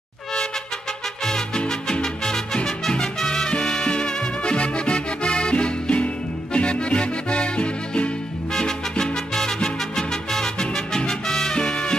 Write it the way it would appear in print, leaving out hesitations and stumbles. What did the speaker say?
(no speech)